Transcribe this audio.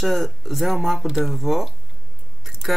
Ще взема малко дърво. Така.